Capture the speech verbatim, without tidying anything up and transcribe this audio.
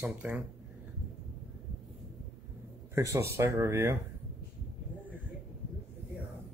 Something. Pixel site review.